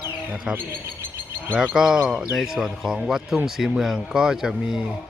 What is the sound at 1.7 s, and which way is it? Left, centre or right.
A man's voice, centre.